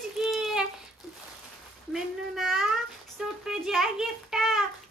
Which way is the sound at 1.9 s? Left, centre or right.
Centre.